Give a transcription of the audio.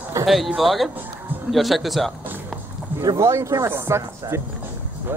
Hey, you vlogging? Yo, check this out. Your vlogging camera sucks dick.